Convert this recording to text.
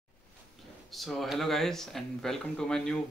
So hello guys and welcome to my new